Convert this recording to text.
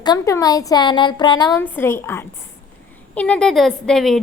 Welcome to my channel Pranavam Sree Arts. ഇന്നത്തെ ദിവസത്തെ